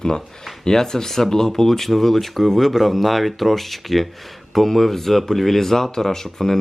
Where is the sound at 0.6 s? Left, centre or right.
Centre.